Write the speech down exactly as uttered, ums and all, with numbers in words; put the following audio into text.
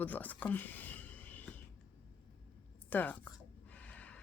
Будь ласка. Так.